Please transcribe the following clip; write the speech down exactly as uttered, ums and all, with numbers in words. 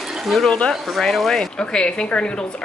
Noodled up right away. Okay, I think our noodles